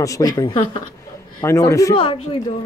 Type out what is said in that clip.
Not sleeping. I know what Some people actually don't.